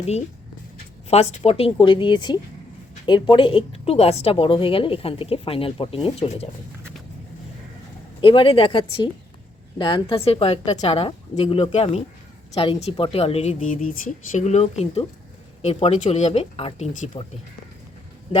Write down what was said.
First potting করে দিয়েছি, এরপরে একটু গাছটা বড় হয়ে গেলে এখান থেকে ফাইনাল পটিংয়ে চলে যাবে। এবারে দেখাচ্ছি ডায়ান্থাসের কয়েকটা চারা, যেগুলোকে আমি 4 ইঞ্চি পটে অলরেডি দিয়ে দিয়েছি, সেগুলোও কিন্তু এরপরে চলে যাবে 8 ইঞ্চি পটে।